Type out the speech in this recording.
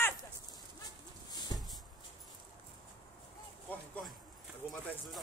Corre, corre. Eu vou matar esses dois.